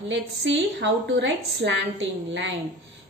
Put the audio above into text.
Let's see how to write slanting line.